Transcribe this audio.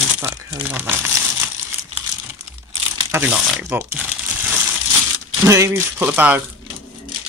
Back how we want that. I do not know, but maybe we should put the bag.